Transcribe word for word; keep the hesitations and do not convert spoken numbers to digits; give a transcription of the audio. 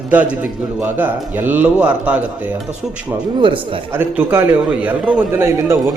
ಜಿದ್ದಿಗೆ ಬೀಳುವಾಗ ಎಲ್ಲವೂ ಅರ್ಥ ಆಗುತ್ತೆ ಅಂತ ಸೂಕ್ಷ್ಮವಾಗಿ ವಿವರಿಸ್ತಾರೆ. ಅದಕ್ಕೆ ತುಕಾಲಿ ಅವರು ಎಲ್ಲರೂ ಒಂದಿನ ಇಲ್ಲಿಂದ.